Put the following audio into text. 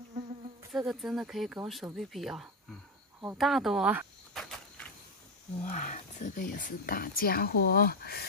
这个真的可以跟我手臂比啊，好大的啊！哇，这个也是大家伙。